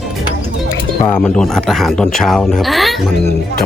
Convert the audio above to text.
ปลามันโดนอัดอาหารตอนเช้านะครับ มันจะ